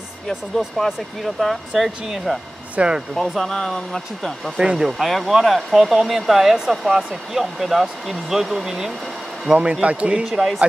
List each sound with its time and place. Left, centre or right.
0.8 s speech: centre
1.7 s speech: centre
2.7 s speech: right
3.2 s speech: centre
4.6 s speech: centre
4.9 s speech: centre
9.5 s speech: right
10.2 s speech: centre